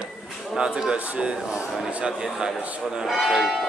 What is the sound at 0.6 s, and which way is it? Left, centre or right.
Speech, centre.